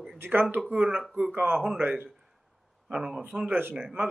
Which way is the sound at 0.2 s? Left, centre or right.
Right.